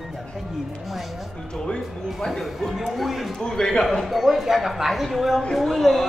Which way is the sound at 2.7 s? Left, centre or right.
Centre.